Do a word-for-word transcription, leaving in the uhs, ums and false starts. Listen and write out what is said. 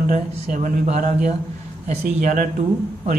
रहा है, सेवन भी बाहर आ गया। ऐसे ही ये वाला टू और।